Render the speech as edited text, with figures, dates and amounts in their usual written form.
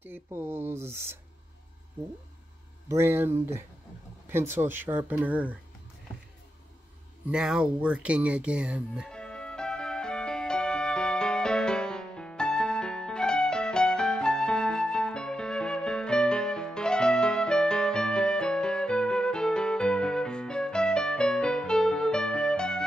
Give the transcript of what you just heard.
Staples brand pencil sharpener now working again.